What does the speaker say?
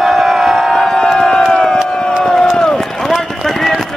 Давайте согреемся.